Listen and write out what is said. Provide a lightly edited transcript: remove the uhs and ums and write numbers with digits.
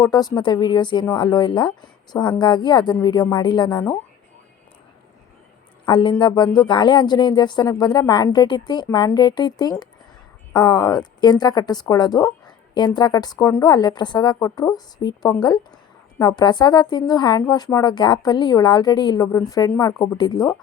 Photos ಮತ್ತು videos ಏನೂ hello ಇಲ್ಲ. ಸೊ ಹಾಗಾಗಿ ಅದನ್ನು ವೀಡಿಯೋ ಮಾಡಿಲ್ಲ ನಾನು. ಅಲ್ಲಿಂದ ಬಂದು ಗಾಳಿ ಆಂಜನೇಯನ ದೇವಸ್ಥಾನಕ್ಕೆ ಬಂದರೆ ಮ್ಯಾಂಡೇಟ್ರಿ ಥಿಂಗ್ ಯಂತ್ರ ಕಟ್ಟಿಸ್ಕೊಳ್ಳೋದು. ಯಂತ್ರ ಕಟ್ಟಿಸ್ಕೊಂಡು ಅಲ್ಲೇ ಪ್ರಸಾದ ಕೊಟ್ಟರು, ಸ್ವೀಟ್ ಪೊಂಗಲ್. ನಾವು ಪ್ರಸಾದ ತಿಂದು ಹ್ಯಾಂಡ್ ವಾಶ್ ಮಾಡೋ ಗ್ಯಾಪಲ್ಲಿ ಇವಳು ಆಲ್ರೆಡಿ ಇಲ್ಲೊಬ್ರನ್ನ ಫ್ರೆಂಡ್ ಮಾಡ್ಕೊಬಿಟ್ಟಿದ್ಲು.